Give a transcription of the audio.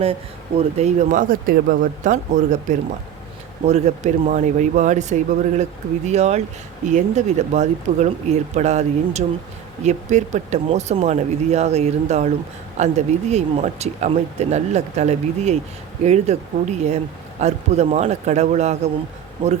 ஒரு தெய்வமாக திகழ்பவர் தான் முருகப்பெருமான். முருகப்பெருமானை வழிபாடு செய்பவர்களுக்கு விதியால் எந்தவித பாதிப்புகளும் ஏற்படாது என்றும், எப்பேற்பட்ட மோசமான விதியாக இருந்தாலும் அந்த விதியை மாற்றி அமைத்த நல்ல தல விதியை எழுதக்கூடிய அற்புதமான கடவுளாகவும் முருக.